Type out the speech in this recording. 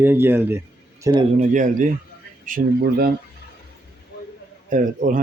Geldi. Televizyona geldi. Şimdi buradan, evet, Orhan.